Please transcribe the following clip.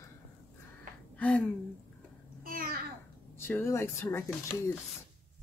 She really likes her mac and cheese.